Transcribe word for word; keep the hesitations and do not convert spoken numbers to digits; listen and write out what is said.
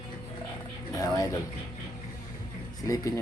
Uh, mga idol. Silipin nyo.